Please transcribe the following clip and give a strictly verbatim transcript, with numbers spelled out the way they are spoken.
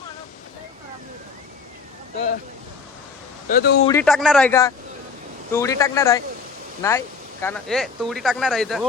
तर तर तू उडी टाकणार आहे का? तू उडी टाकणार आहे? नाही का ना? ए, तू उडी टाकणार आहे इथं?